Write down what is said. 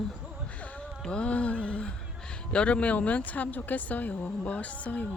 와, 여름에 오면 참 좋겠어요. 멋있어요.